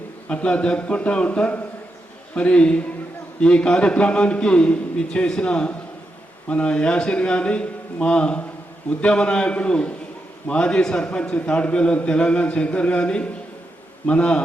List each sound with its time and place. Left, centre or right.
0.3 s a man's voice: left